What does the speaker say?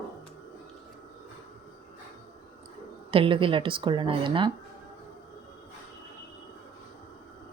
ತೆಳ್ಳಗೆ ಲಟ್ಟಿಸ್ಕೊಳ್ಳೋಣ ಇದನ್ನು.